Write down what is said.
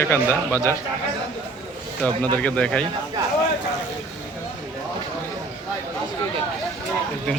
কান্দা বাজার। তো আপনাদেরকে দেখাই একদম।